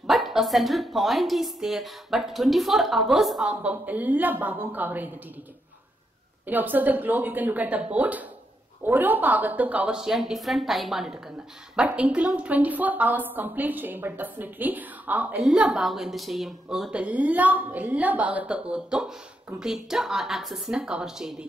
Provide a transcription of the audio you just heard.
But central point is there. But 24 hours ആകുമ്പം എല്ലാ ഭാഗവും കവർ ചെയ്തിട്ടിരിക്കും. ഇനി observe the globe, you can look at the board. ഓരോ ഭാഗത്തും കവർ ചെയ്യാൻ ഡിഫറെന്റ് ടൈമാണ് എടുക്കുന്നത്. ബട്ട് എങ്കിലും 24 hours complete ചെയ്യുമ്പോൾ ഡെഫിനറ്റ്ലി ആ എല്ലാ ഭാഗവും എന്ത് ചെയ്യും? എർത്ത് എല്ലാ ഭാഗത്ത് എർത്തും കംപ്ലീറ്റ് ആ ആക്സസിനെ കവർ ചെയ്തിരിക്കും.